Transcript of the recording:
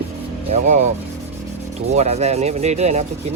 แล้วก็ ถูกระดาษทรายแบบนี้ไปเรื่อยๆนะครับทุกชิ้น